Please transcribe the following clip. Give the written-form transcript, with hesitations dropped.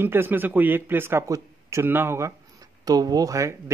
तीन प्लेस में से कोई एक प्लेस का आपको चुनना होगा, तो वो है।